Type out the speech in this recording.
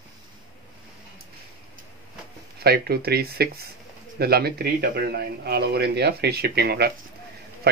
5236. இது எல்லாமே 399, all over India free ஷிப்பிங்கோட.